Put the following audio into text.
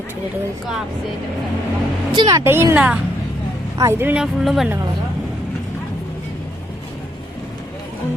നാട്ടെ ഇന്ന. ആ, ഇത് പിന്നെ ഫുള്ളും പെണ്ണുങ്ങളാ.